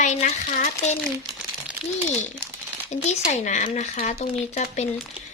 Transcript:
ไปนะคะเป็น นี่เป็นที่ใส่น้ำนะคะ ตรงนี้จะเป็น